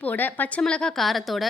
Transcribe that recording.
போட பச்சை மிளகாய் காரத்தோட.